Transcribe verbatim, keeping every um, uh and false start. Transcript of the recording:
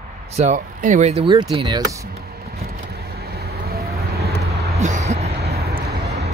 So anyway, the weird thing is,